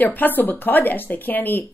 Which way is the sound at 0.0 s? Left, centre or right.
Left.